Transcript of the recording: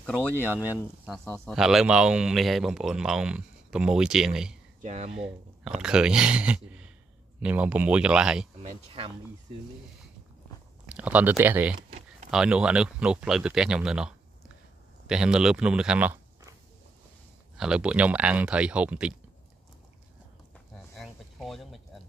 ក្រូចឯអត់មានសាសស ឥឡូវម៉ោងនេះហើយបងប្អូនម៉ោង6ជាងហើយ ចាម៉ង អត់ឃើញនេះម៉ោង6កន្លះហើយ មិនមែនឆាំអ៊ីស៊ឺទេ អត់តទៅផ្ទះទេហើយនោះអានោះផ្លូវទៅផ្ទះខ្ញុំនៅនោះផ្ទះខ្ញុំនៅលើភ្នំនៅខាងនោះឥឡូវពួកខ្ញុំអាំងត្រីហូបបន្តិច អាំងបឈរអញ្ចឹងមិនឆ្អិន។